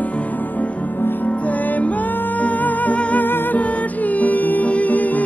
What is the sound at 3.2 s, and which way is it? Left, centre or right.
Music, left.